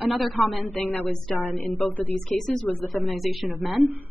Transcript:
Another common thing that was done in both of these cases was the feminization of men.